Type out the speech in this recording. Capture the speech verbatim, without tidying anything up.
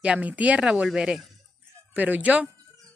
Y a mi tierra volveré. Pero yo.